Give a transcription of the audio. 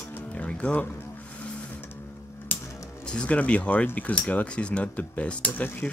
There we go. This is gonna be hard because Galaxy is not the best attack.